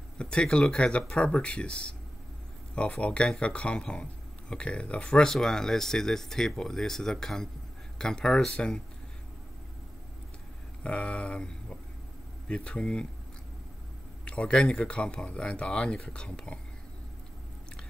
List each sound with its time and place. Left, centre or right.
0.2 s speech: centre
10.8 s speech: centre
14.2 s speech: centre